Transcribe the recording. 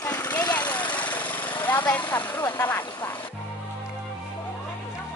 เยอะแยะเลย เราไปสำรวจตลาดดีกว่า